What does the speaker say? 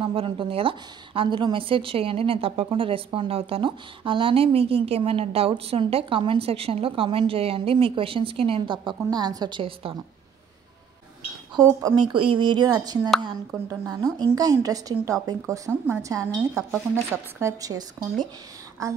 Number ఉంటుంది కదా, అందులో మెసేజ్ చేయండి, నేను తప్పకుండా రెస్పాండ్ అవుతాను. అలానే మీకు ఇంకేమైనా డౌట్స్ ఉంటే కామెంట్ సెక్షన్లో కామెంట్ చేయండి, మీ క్వశ్చన్స్కి నేను తప్పకుండా ఆన్సర్ చేస్తాను. హోప్ మీకు ఈ వీడియో నచ్చిందని అనుకుంటున్నాను. ఇంకా ఇంట్రెస్టింగ్ టాపిక్ కోసం మన ఛానల్ని తప్పకుండా సబ్స్క్రైబ్ చేసుకోండి.